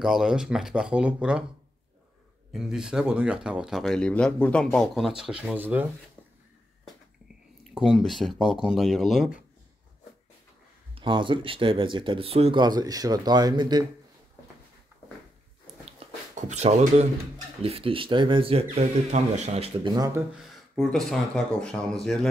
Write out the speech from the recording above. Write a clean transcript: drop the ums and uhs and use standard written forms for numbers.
Qalır, mətbəx olub bura. İndi isə bunu yataq otağı eləyiblər. Buradan balkona çıxışımızdır. Kombisi balkonda yığılıb. Hazır işlək vəziyyətdədir. Suyu, qazı, işığı daimidir. Kupçalıdır. Lifti işlək vəziyyətdədir. Tam yaşayışlı binadır. Burada sanitar qovşağımız yerləşir.